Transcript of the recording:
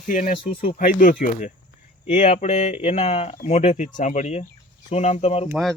એને શું શું ફાયદો થયો છે એ આપણે એના મોઢેથી જ સાંભળીએ. શું નામ તમારું? મહેશ.